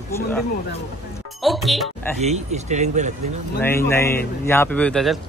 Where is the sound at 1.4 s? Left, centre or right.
Centre.